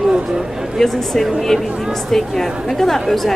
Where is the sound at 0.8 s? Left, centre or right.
Centre.